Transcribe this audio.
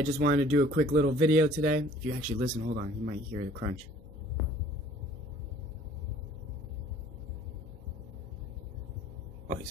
I just wanted to do a quick little video today. If you actually listen, hold on, you might hear the crunch. Oh, he's